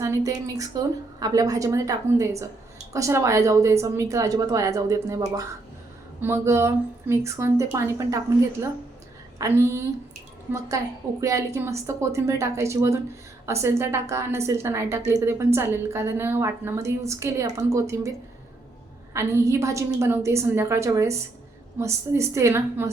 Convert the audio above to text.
आणि ते मिक्स करून आपल्या भाजीमध्ये टाकून द्यायचं. कशाला वाया जाऊ द्यायचं, मी तर अजिबात वाया जाऊ देत नाही बाबा. मग मिक्स करून ते पाणी पण टाकून घेतलं आणि मग काय, उकळी आली की मस्त कोथिंबीर टाकायची वरून. असेल तर टाका, नसेल तर नाही टाकली तरी पण चालेल, कारण वाटणामध्ये यूज केली आपण कोथिंबीर. आणि ही भाजी मी बनवते संध्याकाळच्या वेळेस. मस्त दिसते ना, मस्त.